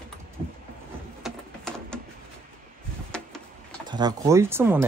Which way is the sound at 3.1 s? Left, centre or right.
Centre.